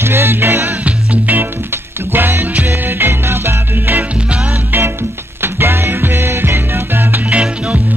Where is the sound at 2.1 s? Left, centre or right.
Right.